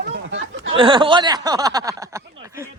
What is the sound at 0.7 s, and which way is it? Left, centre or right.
Speech, centre.